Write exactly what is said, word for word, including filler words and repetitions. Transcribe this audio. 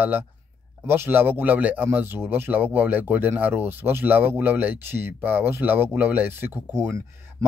Va swi lava ku vulavula hi Amazulu, va swi lava ku vulavula hi Golden Arrows, va swi lava ku vulavula hi Chippa, va swi lava ku vulavula hi Sekhukhune.